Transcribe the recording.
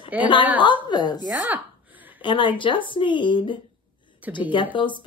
And I love this. Yeah. And I just need to get those